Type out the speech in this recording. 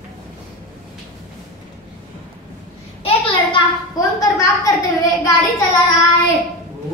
एक लड़का फोन पर बात करते हुए गाड़ी चला रहा है।